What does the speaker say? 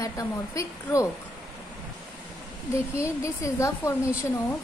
Metamorphic rock. देखिए, this is the formation of